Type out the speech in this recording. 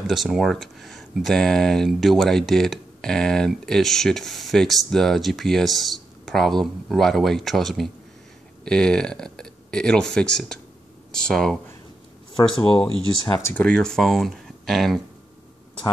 Doesn't work, then do what I did and it should fix the GPS problem right away. Trust me, it'll fix it. So first of all, you just have to go to your phone and